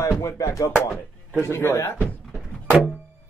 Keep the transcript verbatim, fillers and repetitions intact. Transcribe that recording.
I went back up on it. Because if you're Can you hear like, that?